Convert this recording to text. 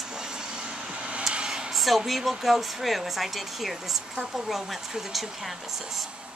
So we will go through, as I did here, this purple row went through the two canvases.